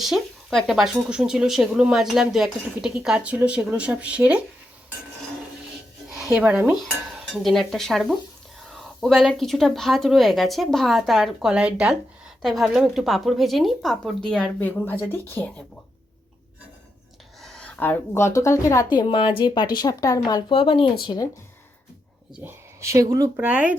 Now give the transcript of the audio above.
এসে কয়েকটা বাসন কুসন ছিল সেগুলো মাজলাম, দু একটা টুকিটাকি কাজ ছিল সেগুলো সব সেরে এবার আমি ডিনারটা সারবো। ও বেলার কিছুটা ভাত রয়ে গেছে, ভাত আর কলাইয়ের ডাল, তাই ভাবলাম একটু পাঁপড় ভেজে নিই, পাঁপড় দিয়ে আর বেগুন ভাজা দিয়ে খেয়ে নেব। আর গতকালকে রাতে মা যে পাটিসাপটা আর মালপোয়া বানিয়েছিলেন সেগুলো প্রায়